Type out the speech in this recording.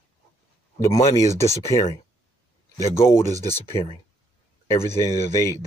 The money is disappearing. Their gold is disappearing. Everything that they